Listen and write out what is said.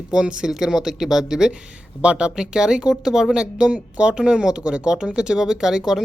Chiffon সিল্কের মতো একটি ভাইব দিবে, বাট আপনি ক্যারি করতে পারবেন একদম কটনের মতো করে। কটনকে যেভাবে ক্যারি করেন।